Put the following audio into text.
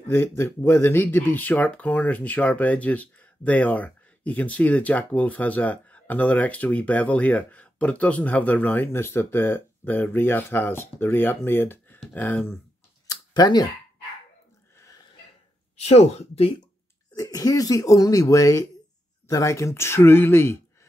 Where there need to be sharp corners and sharp edges, they are. You can see the Jack Wolf has another extra wee bevel here, but it doesn't have the roundness that the Reate has, the Reate made Pena. So here's the only way that I can truly